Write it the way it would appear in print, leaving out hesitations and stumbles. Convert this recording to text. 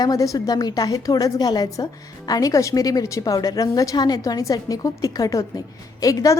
मध्ये सुद्धा मीठ आहे, थोडंच घालायचं. आणि काश्मीरी मिरची पावडर, रंग छान येतो आणि चटणी खूप तिखट होत नाही. एकदा.